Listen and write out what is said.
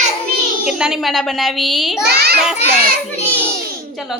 કેટલાની માળા બનાવી? 10 10ની. ચલો.